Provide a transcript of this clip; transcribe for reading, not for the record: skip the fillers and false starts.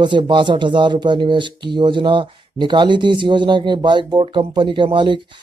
से 62,000 रुपये निवेश की योजना निकाली थी। इस योजना के bike boat company के मालिक।